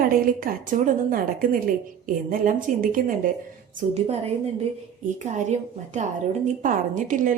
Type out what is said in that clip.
കടയിൽ കച്ചവടമൊന്നും നടക്കുന്നില്ലേ എന്നെല്ലാം ചിന്തിക്കുന്നുണ്ട്. സുധി പറയുന്നുണ്ട്, ഈ കാര്യം മറ്റാരോടും നീ പറഞ്ഞിട്ടില്ലല്ലോ.